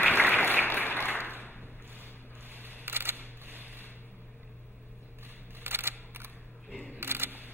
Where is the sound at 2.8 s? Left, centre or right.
Right.